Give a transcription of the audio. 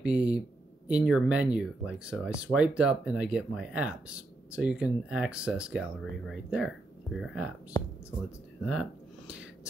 Be in your menu, like so. I swiped up and I get my apps. So you can access gallery right there through your apps. So let's do that.